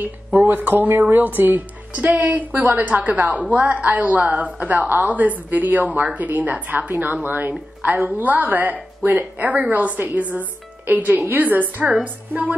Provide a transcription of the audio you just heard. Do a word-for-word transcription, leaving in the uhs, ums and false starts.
We're with Colemere Realty. Today, we want to talk about what I love about all this video marketing that's happening online. I love it when every real estate uses, agent uses terms no one